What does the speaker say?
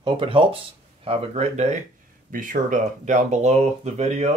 Hope it helps. Have a great day. Be sure to down below the video.